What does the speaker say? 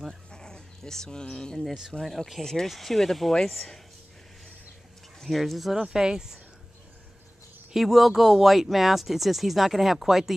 This one. And this one. Okay, here's two of the boys. Here's his little face. He will go white masked. It's just he's not going to have quite the